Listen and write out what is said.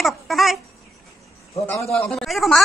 High. এই দেখো মা।